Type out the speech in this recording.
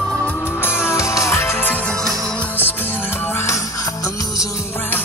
I can feel the whole world spinning round. I'm losing ground.